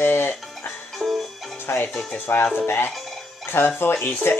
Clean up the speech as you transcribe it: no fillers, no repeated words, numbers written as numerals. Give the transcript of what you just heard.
Try to take this right off the bat. Colorful Easter.